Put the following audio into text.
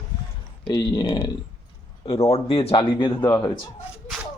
এই রড দিয়ে জালি বেঁধে দেওয়া হয়েছে।